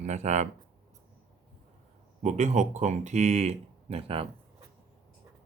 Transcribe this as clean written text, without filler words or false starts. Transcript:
นะครับ บวกด้วย 6 คงที่นะครับ